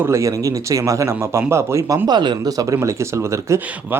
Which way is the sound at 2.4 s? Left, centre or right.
Right.